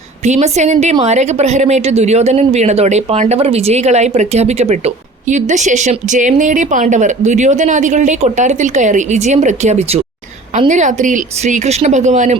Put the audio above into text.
ഭീമസേനന്റെ മാരക പ്രഹരമേറ്റ് ദുര്യോധനൻ വീണതോടെ പാണ്ഡവർ വിജയികളായി പ്രഖ്യാപിക്കപ്പെട്ടു. യുദ്ധശേഷം ജയം നേടിയ പാണ്ഡവർ ദുര്യോധനാദികളുടെ കൊട്ടാരത്തിൽ കയറി വിജയം പ്രഖ്യാപിച്ചു. അന്ന് രാത്രിയിൽ ശ്രീകൃഷ്ണ ഭഗവാനും